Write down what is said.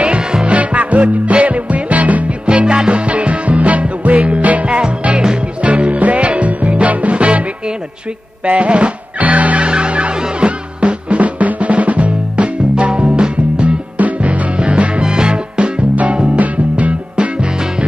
I heard you tell it, Willie, you ain't got no sense. The way you been acting is such a drag. You don't put me in a trick bag.